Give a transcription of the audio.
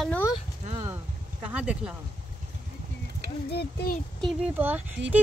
हाँ, कहाँ देखला हो? टीवी पर।